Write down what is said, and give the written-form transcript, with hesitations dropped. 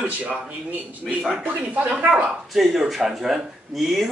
不起了，你不给你发粮票了。这就是产权，你。